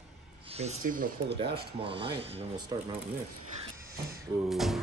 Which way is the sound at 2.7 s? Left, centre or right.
Centre.